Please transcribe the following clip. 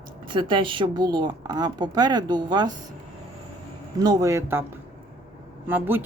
Це те, що було. А попереду у вас новий етап. Мабуть,